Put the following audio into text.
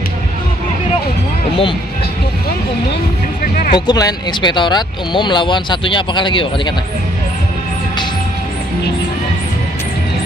Biro umum. Umum. Hukum, umum, inspektorat. Hukum lain inspektorat, umum lawan satunya apakah lagi yo kata?